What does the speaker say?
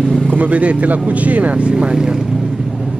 Come vedete la cucina si mangia.